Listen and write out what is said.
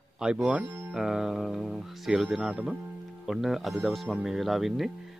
ආයුබෝවන් සියලු දෙනාටම. ඔන්න අද දවස් මම මේ වෙලාවෙ ඉන්නේ.